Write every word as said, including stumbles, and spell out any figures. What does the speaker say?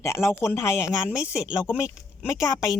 เราคนไทยอ่ะงานไม่เสร็จเราก็ไม่ไม่กล้าไป